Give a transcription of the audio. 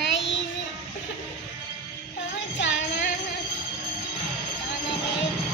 നമ്മൾ കാണാൻ.